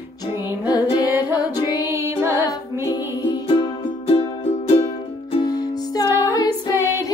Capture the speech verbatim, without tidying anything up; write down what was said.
Dream a little dream of me. Stars fade.